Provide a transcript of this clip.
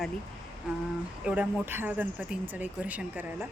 आली एवढ्या मोठ्या गणपतींचं डेकोरेशन करायला.